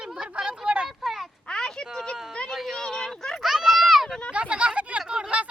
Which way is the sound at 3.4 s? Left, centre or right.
Centre.